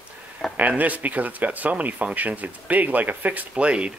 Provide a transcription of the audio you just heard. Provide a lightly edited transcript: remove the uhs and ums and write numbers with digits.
And this, because it's got so many functions, it's big like a fixed blade.